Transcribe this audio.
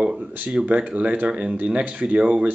See you back later in the next video, which